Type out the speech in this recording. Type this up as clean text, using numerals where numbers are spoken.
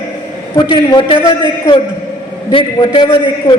Put in whatever they could, did whatever they could.